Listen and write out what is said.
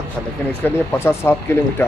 था, लेकिन इसके लिए 57 किलोमीटर।